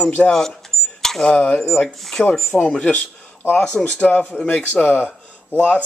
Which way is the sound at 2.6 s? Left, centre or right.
Left.